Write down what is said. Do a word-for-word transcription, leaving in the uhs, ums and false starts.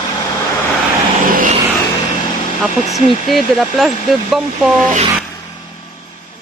À proximité de la plage de Bonport.